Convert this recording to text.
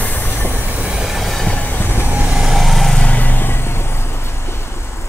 (no speech)